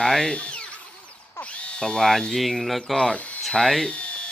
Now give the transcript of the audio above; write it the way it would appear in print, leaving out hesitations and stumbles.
ช้ สว่านยิงแล้วก็ใช้